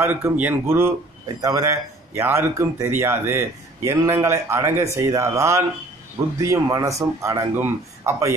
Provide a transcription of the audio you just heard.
யாருக்கும் என் குரு தவிர யாருக்கும் தெரியாது. எண்ணங்களை அடங்க செய்தாதான் புத்தியும் மனசும் அடங்கும். அப்ப.